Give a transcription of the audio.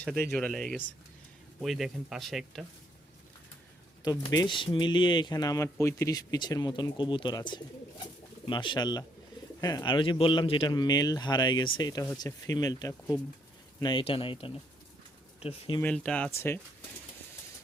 সাথেই জোড়া লেগে গেছে। ওই দেখেন পাশে একটা। তো বেশ মিলিয়ে এখানে আমার 35 পিসের মতন কবুতর আছে মাশাআল্লাহ। হ্যাঁ, আরও যে বললাম যেটার মেল হারায় গেছে, এটা হচ্ছে ফিমেলটা খুব, না এটা না, এটা না, এটা ফিমেলটা আছে।